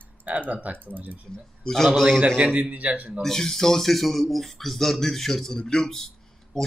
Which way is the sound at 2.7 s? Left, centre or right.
Right.